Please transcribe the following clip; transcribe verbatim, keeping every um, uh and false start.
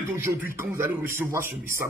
D'aujourd'hui, quand vous allez recevoir ce message,